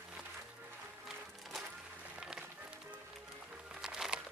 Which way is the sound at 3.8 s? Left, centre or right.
Centre.